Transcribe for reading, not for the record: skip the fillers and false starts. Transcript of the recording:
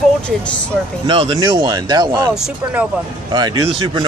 Voltage Slurpee. No, the new one. That one. Oh, Supernova. All right, do the Supernova.